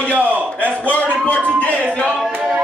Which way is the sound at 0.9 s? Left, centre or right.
Left.